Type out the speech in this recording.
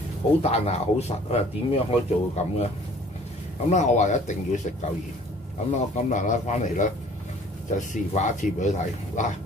好彈牙好實啊！點樣可以做到咁咧？咁咧，我話一定要食嚿鹽。咁我今日咧翻嚟咧就示範一次俾你睇嗱。